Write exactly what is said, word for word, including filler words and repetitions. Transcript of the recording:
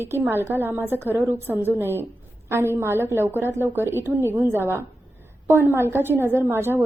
की मालकाला माझं खरं रूप समजू नये आणि मालक लवकरात लवकर इथून निघून जावा. पण मालकाची नजर माझ्यावर.